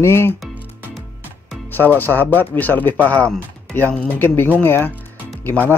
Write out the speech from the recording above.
Ini sahabat-sahabat bisa lebih paham. Yang mungkin bingung ya, gimana.